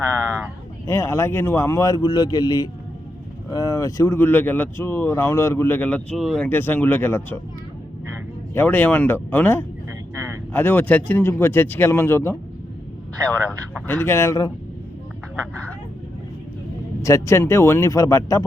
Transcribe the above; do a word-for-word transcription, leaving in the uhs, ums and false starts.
ఆ, ఏ అలాగే నువ్వు అమ్మవారి గుళ్ళోకి వెళ్ళి ఆ, శివుడి గుళ్ళోకి వెళ్ళొచ్చు, రాములవారి గుళ్ళోకి వెళ్ళొచ్చు, వెంకటేశ్వర స్వామి గుళ్ళోకి వెళ్ళొచ్చు, ఉమ్, ఎవడు ఏమండవు, అవునా? ఉమ్, ఉమ్. అదే ఓ చర్చి నుంచి ఇంకో చర్చికి వెళ్ళమని చూద్దాం. ఎవరు వెళ్ళరు. ఎందుకని వెళ్ళరు? చర్చ్ అంటే ఓన్లీ ఫర్ బట్ట.